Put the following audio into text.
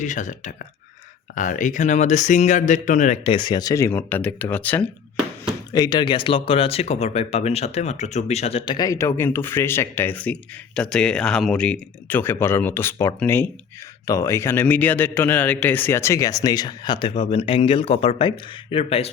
30,000 টাকা। আর এইখানে আমাদের সিঙ্গার 1.5 টনের একটা এসি আছে, রিমোটটা দেখতে পাচ্ছেন। এইটার গ্যাস লক করা আছে, কপার পাইপ পাবেন সাথে, মাত্র 24,000 টাকা। এটাও কিন্তু ফ্রেশ একটা এসি, এটাতে আহামরি চোখে পড়ার মতো স্পট নেই। তো এইখানে মিডিয়া 1.5 টনের আরেকটা এসি আছে, গ্যাস নেই, হাতে পাবেন angle, copper pipe, এটার প্রাইস।